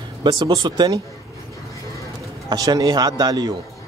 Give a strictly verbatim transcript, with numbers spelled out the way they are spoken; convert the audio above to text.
بس بصوا التاني عشان إيه عدى عليه يوم.